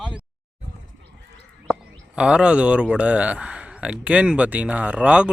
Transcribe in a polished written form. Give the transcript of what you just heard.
ஆறாவது ஓவர் போட அகெயின் பார்த்தீங்கன்னா ராகுல்.